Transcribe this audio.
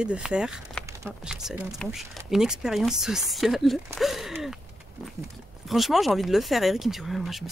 De faire, oh, j'essaie d'un tranche, une expérience sociale. Franchement, j'ai envie de le faire. Eric il me dit, ouais, moi je me